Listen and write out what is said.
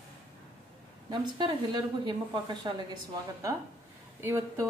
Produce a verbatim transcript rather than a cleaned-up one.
ನಮಸ್ಕಾರ ಎಲ್ಲರಿಗೂ, ಹೇಮ ಪಾಕಶಾಲೆಗೆ ಸ್ವಾಗತ. ಇವತ್ತು.